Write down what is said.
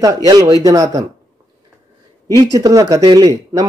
L Vaidyanathan. ಈ ಚಿತ್ರದ ಕಥೆಯಲ್ಲಿ ನಮ್ಮ